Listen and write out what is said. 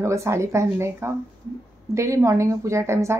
लोग का साड़ी पहनने का। डेली मॉर्निंग में पूजा टाइम साड़ी।